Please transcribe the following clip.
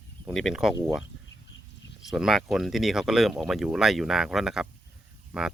ตรงนี้เป็นคอกวัว ส่วนมากคนที่นี่เขาก็เริ่มออกมาอยู่ไร่อยู่นาเขาแล้วนะครับ มา